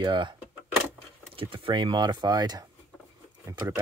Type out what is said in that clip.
Get the frame modified and put it back.